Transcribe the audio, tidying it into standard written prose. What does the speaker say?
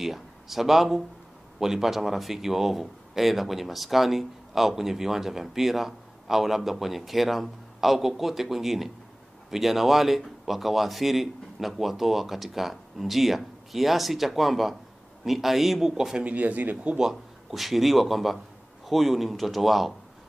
Sababu walipata marafiki waovu, aidha kwenye maskani au kwenye viwanja vya mpira au labda kwenye keram au kokote kwengine. Vijana wale wakawaathiri na kuwatoa katika njia, kiasi cha kwamba ni aibu kwa familia zile kubwa kushiriwa kwamba huyu ni mtoto wao.